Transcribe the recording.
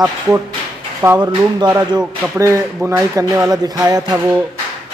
आपको power loom द्वारा जो कपड़े बुनाई करने वाला दिखाया था वो।